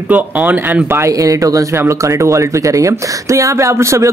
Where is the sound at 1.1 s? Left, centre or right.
Right.